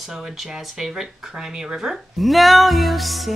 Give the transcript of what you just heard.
Also a jazz favorite, Cry Me a River. Now you see.